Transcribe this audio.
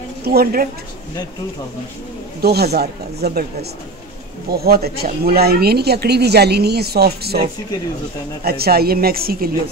200? 2000 का, ज़बरदस्त, बहुत अच्छा मुलायम, ये नहीं कि अकड़ी भी जाली नहीं है, सॉफ्ट सॉफ्ट। के लिए यूज़ होता है ना। अच्छा, ये मैक्सी के लिए।